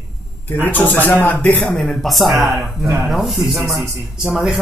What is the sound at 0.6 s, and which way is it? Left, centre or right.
A man's voice, left.